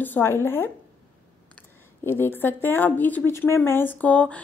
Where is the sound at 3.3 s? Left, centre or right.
Left.